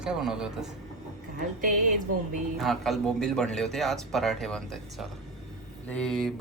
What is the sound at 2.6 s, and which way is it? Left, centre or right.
A man's voice, centre.